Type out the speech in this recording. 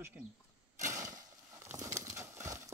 بشکنی.